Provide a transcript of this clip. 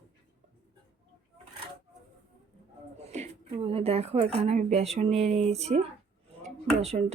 দেখো এখানে আমি বেসন নিয়ে নিয়েছি। বেসনটা।